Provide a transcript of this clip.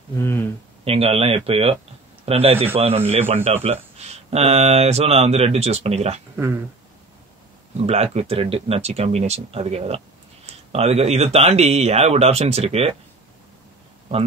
எங்கெல்லாம் எப்பயோ 2011 பண்ணிட்டாப்ல. ஸோ நான் வந்து ரெட்டு சூஸ் பண்ணிக்கிறேன். Black with red நச்சு காம்பினேஷன். அதுக்காக தான். அதுக்கு இதை தாண்டி ஏகப்பட்ட ஆப்ஷன்ஸ் இருக்கு.